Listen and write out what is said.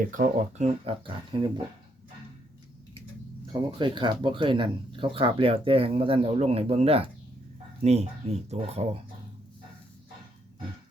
เขาออกคืออากาศให้ในบุ เขาบ่เคยขาบบ่เคยนั่น เขาขาบแล้วแต่แห่งมาท่านเอาลงให้เบิ่งเด้อ นี่ตัวเขา